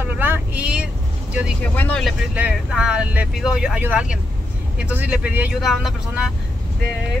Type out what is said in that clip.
Bla, bla, y yo dije, bueno, le pido ayuda a alguien. Y entonces le pedí ayuda a una persona de